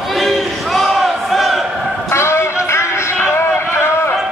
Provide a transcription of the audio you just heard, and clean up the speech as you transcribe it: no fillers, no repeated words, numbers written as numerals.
Die Straße!